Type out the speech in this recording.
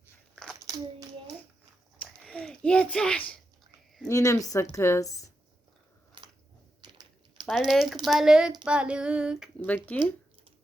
Yeter. Yine mi sakız? Balık balık balık. Bakayım.